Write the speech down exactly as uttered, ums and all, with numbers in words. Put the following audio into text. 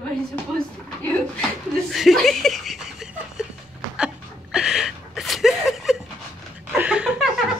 Am I supposed to do this?